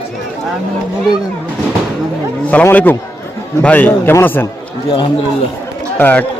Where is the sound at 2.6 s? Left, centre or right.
Left.